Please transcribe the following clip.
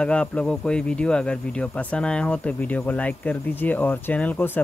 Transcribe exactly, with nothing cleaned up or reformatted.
लगा आप लोगों को ये वीडियो? अगर वीडियो पसंद आया हो तो वीडियो को लाइक कर दीजिए और चैनल को।